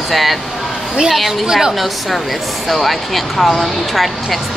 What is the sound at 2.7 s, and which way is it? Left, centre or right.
Speech, centre.